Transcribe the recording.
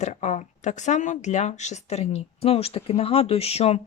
А. Так само для шестерні. Знову ж таки нагадую, що